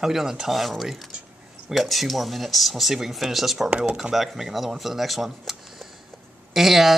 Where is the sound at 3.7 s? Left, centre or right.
Centre.